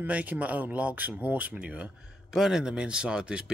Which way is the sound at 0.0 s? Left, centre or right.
Centre.